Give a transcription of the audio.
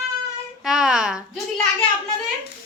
হ্যাঁ, যদি লাগে আপনাদের।